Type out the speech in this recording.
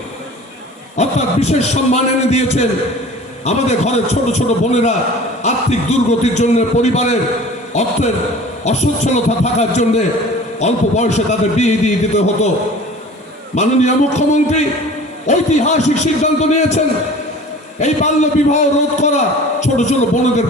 অর্থাৎ বিশেষ সম্মান এনে দিয়েছেন। আমাদের ঘরের ছোট ছোট বোনেরা আর্থিক দুর্গতির জন্য, পরিবারের অর্থের অসচ্ছলতা থাকার জন্য অল্প বয়সে তাদের বিয়ে দিয়ে দিতে হতো। মাননীয় মুখ্যমন্ত্রী ঐতিহাসিক সিদ্ধান্ত নিয়েছেন এই বাল্য বিবাহ রোধ করা, ছোট ছোট বোনেদের।